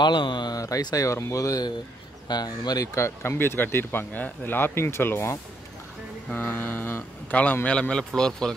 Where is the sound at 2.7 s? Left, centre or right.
Left.